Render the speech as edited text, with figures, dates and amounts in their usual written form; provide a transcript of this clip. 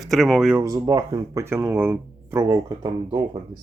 Втримав його в зубах, він потягнув, проволока там довга десь.